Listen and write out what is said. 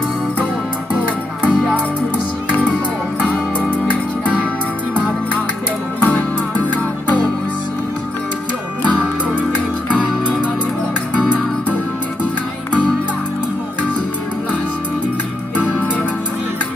どんなこんな苦しいも納得できない。今であっても My answer を信じてよ。納得できない。今でも納得できない。未来も自分らしく生きていけばいい。